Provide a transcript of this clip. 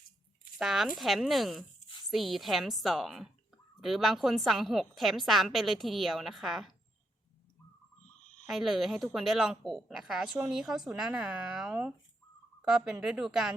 3 แถม 1 4 แถม 2 หรือบางคนสั่ง 6 แถม 3 ไปเลยทีเดียวนะคะ ให้เลยให้ทุกคนได้ลองปลูกนะคะ ช่วงนี้เข้าสู่หน้าหนาว ก็เป็นฤดูกาล